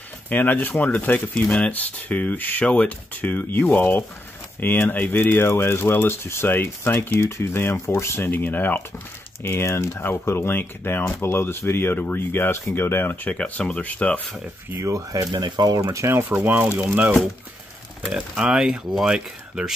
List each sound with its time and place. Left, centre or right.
0.3 s speech: left
9.4 s speech: left
13.3 s speech: centre
14.9 s speech: right
15.3 s speech: right
16.1 s speech: right
16.4 s speech: right
18.1 s speech: centre